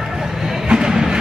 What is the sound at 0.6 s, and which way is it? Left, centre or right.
Music, centre.